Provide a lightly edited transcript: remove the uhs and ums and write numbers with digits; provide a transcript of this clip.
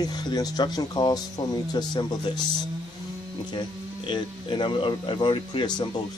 The instruction calls for me to assemble this. Okay, and I've already pre-assembled.